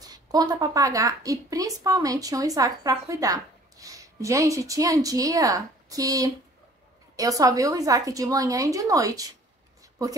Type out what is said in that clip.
Conta pra pagar e principalmente tinha o Isaac pra cuidar. Gente, tinha dia que eu só vi o Isaac de manhã e de noite. Porque